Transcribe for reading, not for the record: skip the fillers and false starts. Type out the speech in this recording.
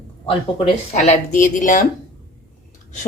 অল্প করে স্যালাড দিয়ে দিলাম।